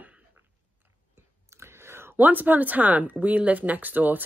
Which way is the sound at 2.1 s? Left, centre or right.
Right.